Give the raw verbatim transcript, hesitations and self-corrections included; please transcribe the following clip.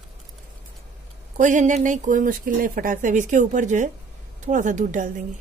कोई झंझट नहीं, कोई मुश्किल नहीं, फटाक से। अब इसके ऊपर जो है थोड़ा सा दूध डाल देंगे।